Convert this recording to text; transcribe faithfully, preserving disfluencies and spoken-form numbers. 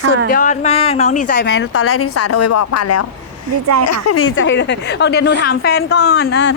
สุดยอดมากน้องดีใจไหมตอนแรกที่สาโทรไปบอกผ่านแล้ว ดีใจค่ะ ดีใจเลยเอาเดี๋ยวหนูถามแฟนก่อนอ่า